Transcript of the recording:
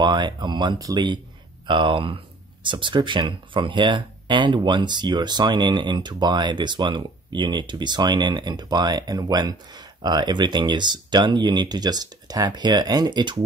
Buy a monthly subscription from here. And once you're signing in to buy this one, you need to be signing in to buy. And when everything is done, you need to just tap here and it